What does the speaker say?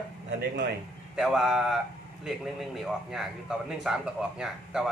ถ้าเด็กน้อย แต่ว่าเลข 11 นี่ออกยากอยู่ แต่ว่า 13 ก็ออกยาก แต่ว่า